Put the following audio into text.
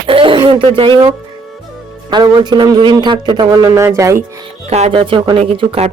তো যাই হোক, আরও বলছিলাম দুদিন থাকতে, তো বললো না যাই, কাজ আছে ওখানে, কিছু কাজ।